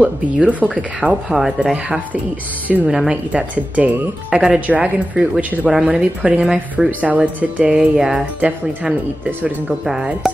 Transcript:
Beautiful cacao pod that I have to eat soon. I might eat that today. I got a dragon fruit, which is what I'm gonna be putting in my fruit salad today. Yeah, definitely time to eat this so it doesn't go bad.